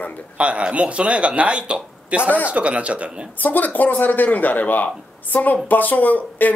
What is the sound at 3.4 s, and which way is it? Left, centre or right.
Speech, left.